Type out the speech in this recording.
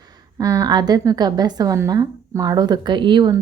ಆಧ್ಯಾತ್ಮಿಕ ಅಭ್ಯಾಸವನ್ನು ಮಾಡೋದಕ್ಕೆ ಈ ಒಂದು.